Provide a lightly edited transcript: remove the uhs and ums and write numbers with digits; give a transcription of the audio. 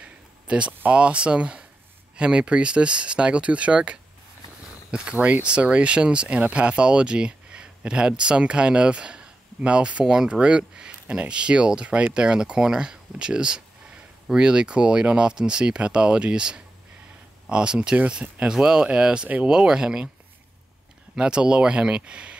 This awesome Hemipristis snaggletooth shark with great serrations and a pathology. It had some kind of malformed root and it healed right there in the corner, which is really cool. You don't often see pathologies. Awesome tooth, as well as a lower hemi. And that's a lower hemi.